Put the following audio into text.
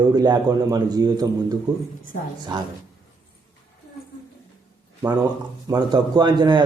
దేవుడు లేకుండా మన జీవితం ముందుకు సాగదు. మనం తక్కువ అంచనా.